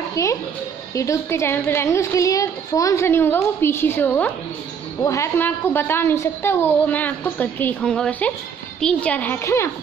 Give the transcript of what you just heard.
के यूट्यूब के चैनल पर जाएंगे। उसके लिए फ़ोन से नहीं होगा, वो पीसी से होगा। वो हैक मैं आपको बता नहीं सकता, वो मैं आपको करके दिखाऊंगा। वैसे 3-4 हैक है, मैं आपको।